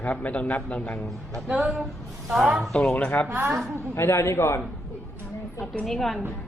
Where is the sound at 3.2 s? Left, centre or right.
Right.